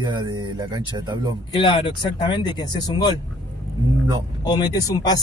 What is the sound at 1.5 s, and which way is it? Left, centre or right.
Speech, centre.